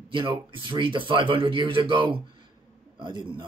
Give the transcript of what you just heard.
You know, 300 to 500 years ago? I didn't know.